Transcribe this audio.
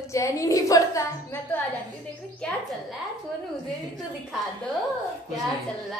चैन ही नहीं पड़ता। मैं तो आ जाती हूँ, देखो क्या चल रहा है फोन, मुझे भी तो दिखा दो क्या चल रहा।